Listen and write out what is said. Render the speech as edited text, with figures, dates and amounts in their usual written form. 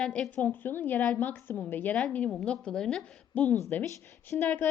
F fonksiyonun yerel maksimum ve yerel minimum noktalarını bulunuz demiş. Şimdi arkadaşlar,